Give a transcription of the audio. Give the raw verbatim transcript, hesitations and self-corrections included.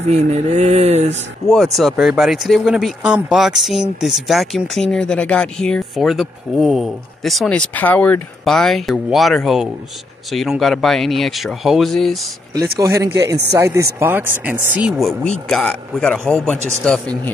It is. What's up, everybody? Today we're gonna be unboxing this vacuum cleaner that I got here for the pool. This one is powered by your water hose, so you don't gotta buy any extra hoses. But let's go ahead and get inside this box and see what we got. We got a whole bunch of stuff in here.